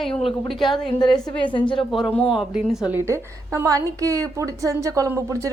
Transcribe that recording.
இவங்களுக்கு பிடிக்காத இந்த ரெசிபியை செஞ்சிட போகிறோமோ அப்படின்னு சொல்லிட்டு நம்ம அன்னைக்கு செஞ்ச குழம்பு.